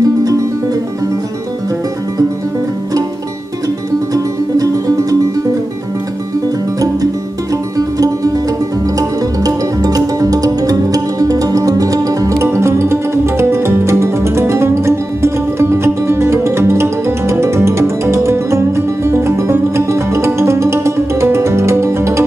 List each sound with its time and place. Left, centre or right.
0.0 s music: right
4.1 s music: right
7.7 s music: right
12.4 s music: right